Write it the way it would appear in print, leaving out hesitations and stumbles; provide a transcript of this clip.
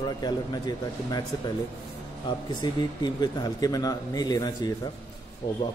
थोड़ा ख्याल रखना चाहिए था कि मैच से पहले आप किसी भी टीम को इतना हल्के में नहीं लेना चाहिए था और।